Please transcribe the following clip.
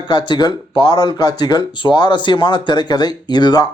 காட்சிகள், பாடல் காட்சிகள், சுவாரஸ்யமான திரைக்கதை இதுதான்.